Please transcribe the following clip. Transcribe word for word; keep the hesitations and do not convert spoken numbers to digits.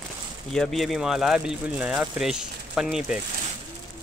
ये अभी अभी माल आया, बिल्कुल नया फ्रेश पन्नी पैक।